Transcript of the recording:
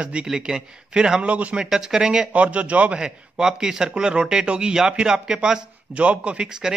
नज़दीक लेके आए। फिर हम लोग उसमें टच करेंगे और जो जॉब है वो आपकी सर्कुलर रोटेट होगी, या फिर आपके पास जॉब को फिक्स करें।